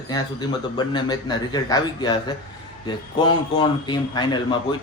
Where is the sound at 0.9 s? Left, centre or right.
Centre.